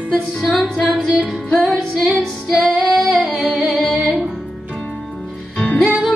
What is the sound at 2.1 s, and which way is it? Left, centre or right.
Music, centre.